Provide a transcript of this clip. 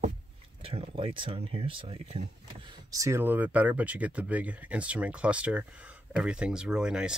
Turn the lights on here so you can see it a little bit better, but you get the big instrument cluster. Everything's really nice.